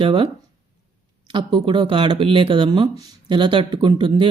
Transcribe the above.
అప్పు కూడా ఒక ఆడపిల్లే కదమ్మా, ఎలా తట్టుకుంటుంది?